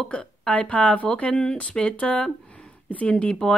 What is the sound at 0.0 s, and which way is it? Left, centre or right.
Speech, centre.